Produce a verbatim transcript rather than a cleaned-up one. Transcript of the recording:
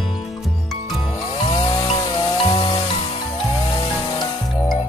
(no speech)